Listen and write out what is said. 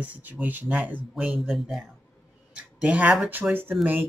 Situation that is weighing them down. They have a choice to make.